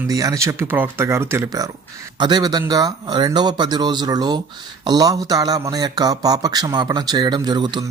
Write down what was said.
అని చెప్పి ప్రవక్త గారు తెలిపారు. అదేవిధంగా రెండవ 10 రోజులలో అల్లాహు తాలా మన యొక్క పాపక్షమాపణ చేయడం జరుగుతుంది.